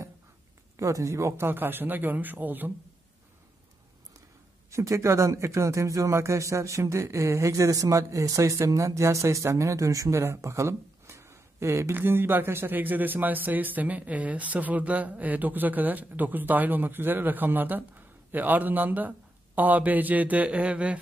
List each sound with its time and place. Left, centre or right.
0.7 s speech: right
4.6 s speech: right; by 21.0 s centre